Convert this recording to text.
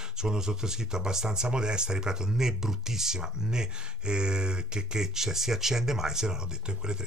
Secondo il sottoscritto abbastanza modesta, ripeto, né bruttissima né che si accende mai, se non ho detto in quelle tre.